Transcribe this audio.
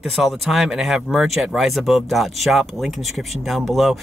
This all the time, and I have merch at riseabove.shop, link in description down below.